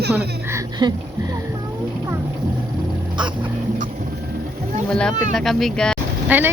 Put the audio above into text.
Malapit na kami, guys. Ay, na.